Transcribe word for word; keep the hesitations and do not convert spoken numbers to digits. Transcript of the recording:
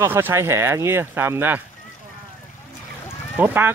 ก็เขาใช้แหอย่างเงี้ยซ้ำนะ โอ้ปลา